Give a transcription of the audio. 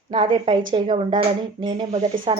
నాదే పై చేయిగా ఉండాలని నేనే మొదటి స్థానం.